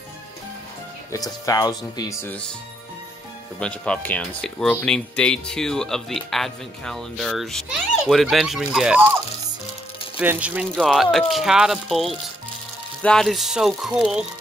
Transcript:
It's 1,000 pieces for a bunch of pop cans. We're opening day 2 of the advent calendars. What did Benjamin get? Benjamin got a catapult. That is so cool.